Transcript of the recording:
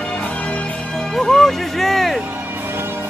Uhul, Gigi!